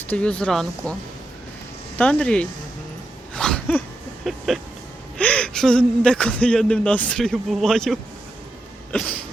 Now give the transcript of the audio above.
Стою зранку. Та, Андрій? Що деколи я не в настрої буваю.